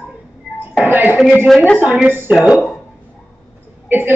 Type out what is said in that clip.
Guys, when you're doing this on your stove, it's going